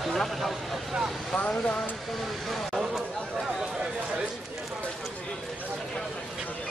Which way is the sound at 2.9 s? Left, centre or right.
Centre.